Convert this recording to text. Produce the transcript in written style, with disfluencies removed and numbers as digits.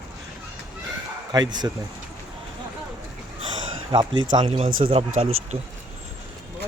काही दिसत नाही. आपली चांगली माणसं जर आपण चालू शकतो.